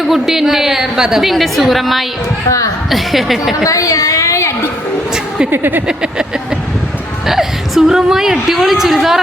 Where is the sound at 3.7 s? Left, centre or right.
Left.